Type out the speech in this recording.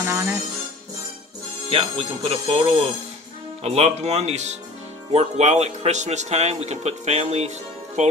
On it. Yeah, we can put a photo of a loved one. These work well at Christmas time. We can put family photos.